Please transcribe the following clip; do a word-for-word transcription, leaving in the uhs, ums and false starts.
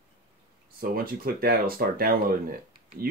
So once you click that, it'll start downloading it. You